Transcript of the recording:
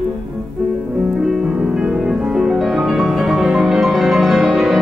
(no speech)